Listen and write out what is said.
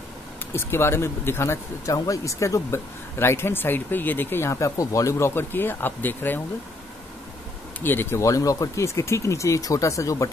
इसके बारे में दिखाना चाहूँगा। इसका जो right hand side पे ये देखिए, यहाँ पे आपको वॉल्यूम रॉकर की है, आप देख रहे होंगे, ये देखिए वॉल्यूम रॉकर की। इसके ठीक नीचे ये छोटा सा जो बटन।